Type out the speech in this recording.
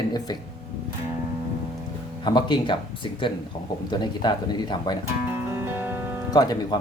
เอฟเฟกต์ humbucking กับซิงเกิลของผมตัวนี้กีตาร์ตัวนี้ที่ทำไว้นะ ก็จะมีความ